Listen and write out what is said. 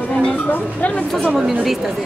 ¿Ven esto? Realmente nosotros somos minoristas.